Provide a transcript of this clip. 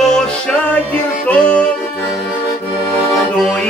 Шагиртон. Но.